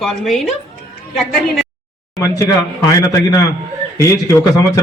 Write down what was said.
Main రక్తహీన మంచిగా ఆయన తగిన ఏజ్కి ఒక సంవత్సరం.